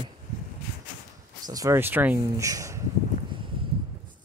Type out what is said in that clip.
So it's very strange.